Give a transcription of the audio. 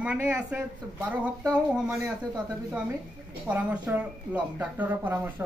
সমানে আছে, 12 সপ্তাহও সমানে আছে, তথাপিতো আমি পৰামৰ্শ ল'ম, ডাক্তৰৰ পৰামৰ্শ।